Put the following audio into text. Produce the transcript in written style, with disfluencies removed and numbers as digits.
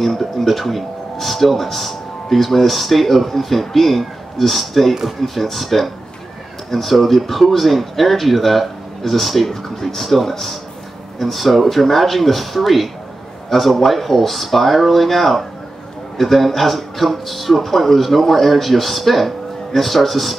In between, stillness. Because when a state of infinite being is a state of infinite spin. And so the opposing energy to that is a state of complete stillness. And so if you're imagining the three as a white hole spiraling out, it then comes to a point where there's no more energy of spin, and it starts to spin.